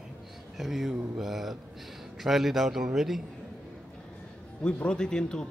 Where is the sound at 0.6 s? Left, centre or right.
Centre.